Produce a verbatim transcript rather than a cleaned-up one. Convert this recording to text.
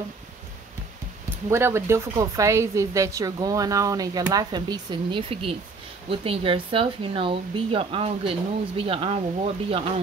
Whatever difficult phases that you're going on in your life, and be significant within yourself, you know, be your own good news, be your own reward, be your own.